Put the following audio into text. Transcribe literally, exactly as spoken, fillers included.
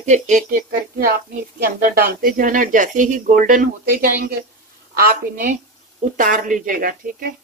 एक एक करके आपने इसके अंदर डालते जाना, जैसे ही गोल्डन होते जाएंगे आप इन्हें उतार लीजिएगा, ठीक है।